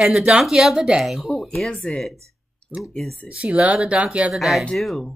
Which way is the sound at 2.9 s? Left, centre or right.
Centre.